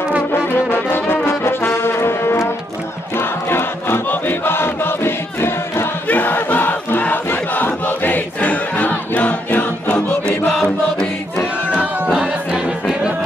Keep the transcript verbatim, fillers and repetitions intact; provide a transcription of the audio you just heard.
Bumblebee, bumblebee, tuna. Yeah, bumblebee, bumblebee, tuna. Yum, yum, bumblebee, bumblebee, tuna. What a sandwich.